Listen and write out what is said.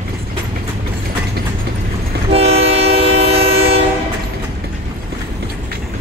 (no speech)